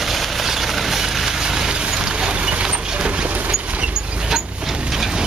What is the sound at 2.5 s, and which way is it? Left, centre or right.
Mechanisms, right.